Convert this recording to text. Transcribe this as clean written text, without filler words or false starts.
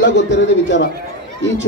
ಗೊತ್ತಿರೋದೇ ವಿಚಾರ. ಈ.